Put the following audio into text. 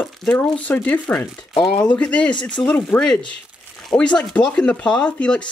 They're all so different. Oh, look at this. It's a little bridge. Oh, he's like blocking the path. He like